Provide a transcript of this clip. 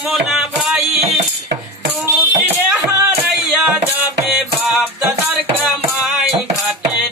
মোনা ভাই, ডুব দিলে হারাইয়া যাবে বাপ দাদার কামাই ঘাটে।